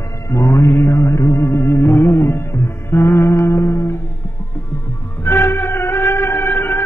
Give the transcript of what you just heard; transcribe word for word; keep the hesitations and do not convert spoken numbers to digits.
মই আৰু মোৰ।